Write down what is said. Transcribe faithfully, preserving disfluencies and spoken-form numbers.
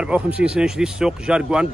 أربعة وخمسين سنة نشري السوق جار كوان.